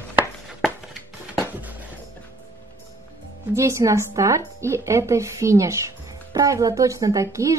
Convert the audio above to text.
Здесь у нас старт и это финиш. Правила точно такие.